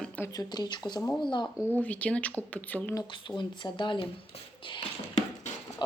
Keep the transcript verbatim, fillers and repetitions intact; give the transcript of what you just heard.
Оцю трічку замовила у відтіночку "Поцілунок сонця". Далі.